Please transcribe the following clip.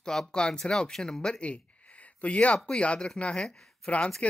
तो आपका आंसर है option number A. तो ये आपको याद रखना है, फ्रांस के।